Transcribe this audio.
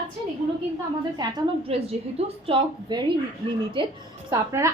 আছেন, এগুলো কিন্তু আমাদের ক্যাটালগ ড্রেস, যেহেতু stock very limited, তো আপনারা।